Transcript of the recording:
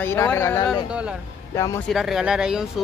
A ir a regalarle. Un dólar. Le vamos a ir a regalar ahí un.